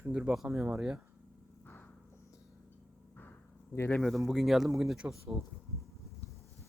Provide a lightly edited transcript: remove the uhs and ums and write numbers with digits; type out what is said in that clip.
Gündür bakamıyorum arıya. Gelemiyordum. Bugün geldim. Bugün de çok soğuk.